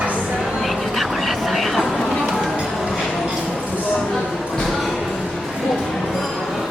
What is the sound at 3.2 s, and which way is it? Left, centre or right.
Clip-clop, centre.